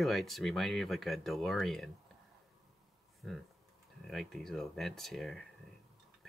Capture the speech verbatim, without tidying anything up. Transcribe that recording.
Lights remind me of like a DeLorean. Hmm. I like these little vents here.